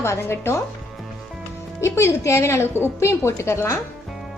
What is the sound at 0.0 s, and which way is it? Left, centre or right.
Speech, left.